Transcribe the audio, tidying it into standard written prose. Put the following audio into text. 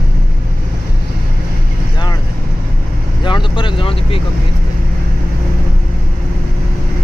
जान दे पर जान दे पिकअप।